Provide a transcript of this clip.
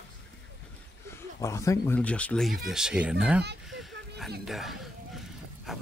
Well, I think we'll just leave this here now and have